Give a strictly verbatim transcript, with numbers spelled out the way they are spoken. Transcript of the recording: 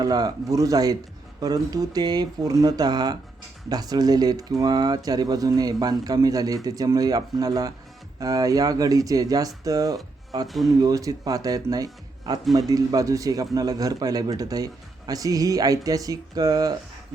बुरुज आहेत, परंतु ते पूर्णतः ढासळलेले आहेत किंवा चारीबाजूने बांधकामे झाले, त्याच्यामुळे आपणाला या गडीचे जास्त आतून व्यवस्थित पाहता येत नाही. आतमधील बाजूस एक आपणाला घर पाहायला भेटत आहे. अशी ही ऐतिहासिक.